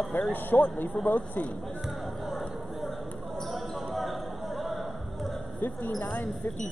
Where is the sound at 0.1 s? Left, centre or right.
Left.